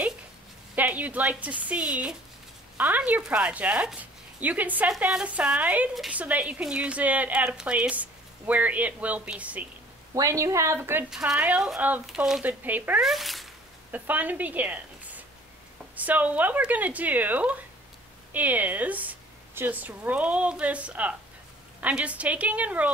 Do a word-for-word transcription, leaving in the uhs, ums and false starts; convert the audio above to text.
That you'd like to see on your project, you can set that aside so that you can use it at a place where it will be seen. When you have a good pile of folded paper, the fun begins. So what we're gonna do is just roll this up. I'm just taking and rolling.